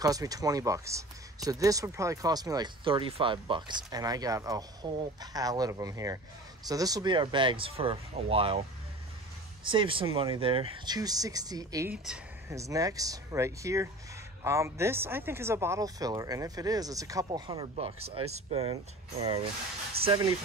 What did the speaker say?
Cost me 20 bucks. So this would probably cost me like 35 bucks, and I got a whole pallet of them here. So this will be our bags for a while. Save some money there. 268 is next right here. This I think is a bottle filler, and if it is, it's a couple hundred bucks. I spent, where are we? 75.